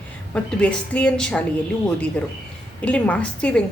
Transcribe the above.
ಮತ್ತು ವೆಸ್ಲಿಯನ್ ಶಾಲೆಯಲ್ಲಿ ಓದಿದರು. ಇಲ್ಲಿ ಮಾಸ್ತಿ.